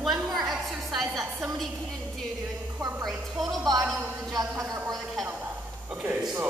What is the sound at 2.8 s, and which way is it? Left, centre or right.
Music, right.